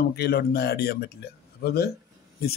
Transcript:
നമുക്ക് ഇതിലൊന്നും ആഡ് ചെയ്യാൻ പറ്റില്ല. അപ്പോൾ അത്.